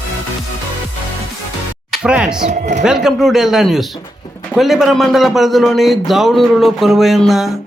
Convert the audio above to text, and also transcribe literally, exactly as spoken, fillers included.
Friends, welcome to Delta News. Kollipara మండల పరిధిలోని దావులూరులో కొలువై ఉన్న.